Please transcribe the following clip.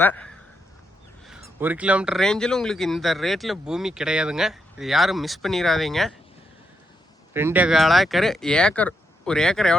1 kilometre ரேஞ்சில் உங்களுக்கு இந்த ரேட்டில் பூமி கிடையாதுங்க. இது யாரும் மிஸ் பண்ணிடாதீங்க. 2.25 ஏக்கர், ஏக்கர் ஒரு ஏக்கர்.